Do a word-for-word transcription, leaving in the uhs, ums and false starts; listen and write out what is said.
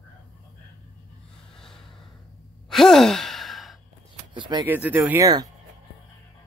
Let's make it to do here.